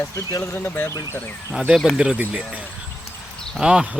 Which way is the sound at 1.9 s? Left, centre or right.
Centre.